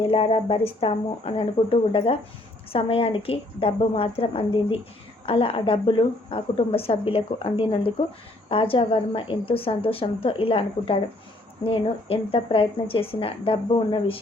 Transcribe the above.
ఎలారా భరిస్తాము అని అనుకుంటూ ఉండగా సమయానికి డబ్బు మాత్రం అందింది. అలా ఆ డబ్బులు ఆ కుటుంబ సభ్యులకు అందినందుకు రాజావర్మ ఎంతో సంతోషంతో ఇలా అనుకుంటాడు. నేను ఎంత ప్రయత్నం చేసినా డబ్బు ఉన్న విషయం.